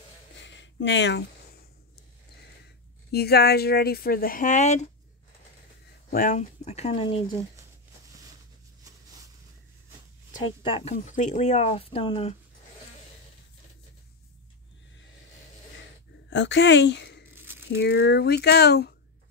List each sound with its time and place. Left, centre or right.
0.4 s a sound: left
2.6 s speech: left
6.0 s speech: left
8.8 s a sound: centre
10.6 s speech: left
16.3 s a woman's voice: left